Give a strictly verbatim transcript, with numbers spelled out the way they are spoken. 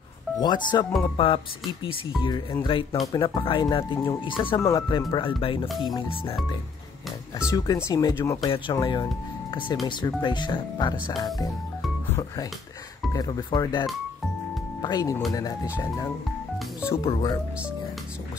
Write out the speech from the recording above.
What's up mga paps, E P C here, and right now pinapakain natin yung isa sa mga Tremper albino females natin. Yan. As you can see, medyo mapayat siya ngayon kasi may surprise siya para sa atin. Alright. Pero before that, pakainin muna natin siya ng super worms. Yan. So